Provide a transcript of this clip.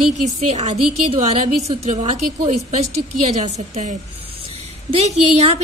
किस्से आदि के द्वारा भी सूत्रवाक्य को स्पष्ट किया जा सकता है। देखिए यहाँ पे।